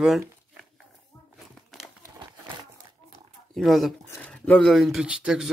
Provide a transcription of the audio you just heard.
Là, vous avez une petite.